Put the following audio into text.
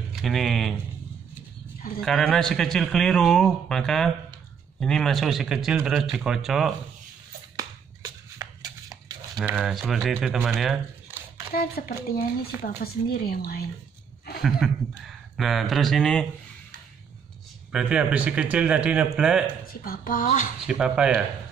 Ini karena si kecil keliru, maka ini masuk si kecil terus dikocok. Nah, seperti itu teman ya. Dan sepertinya ini si papa sendiri yang lain. Nah, terus ini berarti habis si kecil tadi neblek si papa. Si papa ya.